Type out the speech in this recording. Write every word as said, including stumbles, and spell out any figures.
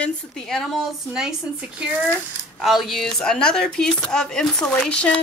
That the animal's nice and secure, I'll use another piece of insulation.